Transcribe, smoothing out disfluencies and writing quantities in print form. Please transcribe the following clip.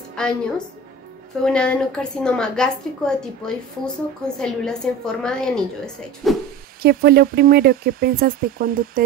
Años. Fue un adenocarcinoma gástrico de tipo difuso con células en forma de anillo de sello. ¿Qué fue lo primero que pensaste cuando te